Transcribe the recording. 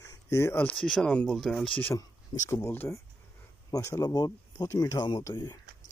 ये अल्सीशन आम बोलते हैं, अल्सीशन इसको बोलते हैं। माशाल्लाह बहुत बहुत ही मीठा आम होता है ये।